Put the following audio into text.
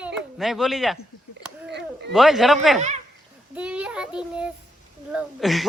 નહીં, બોલી જા, બોલ, ઝડપ કર. દિવ્યા દિનેશ બ્લોગ.